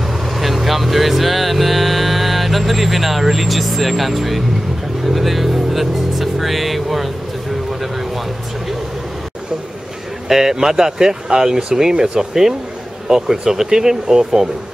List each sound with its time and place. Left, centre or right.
0.4 s speech: centre
10.2 s speech: centre
11.9 s speech: right
12.2 s speech: centre